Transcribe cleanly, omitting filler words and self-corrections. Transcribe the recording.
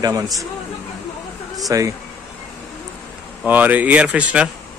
Vitamins, सही। और air freshener?